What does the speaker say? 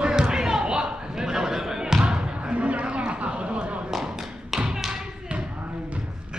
1824。